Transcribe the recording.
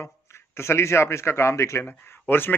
हूँ, तसल्ली से आपने इसका काम देख लेना है। और इसमें।